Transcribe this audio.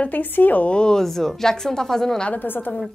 Pretencioso. Já que você não tá fazendo nada, a pessoa tá